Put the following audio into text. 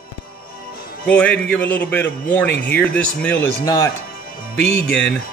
Go ahead and give a little bit of warning here. This meal is not vegan.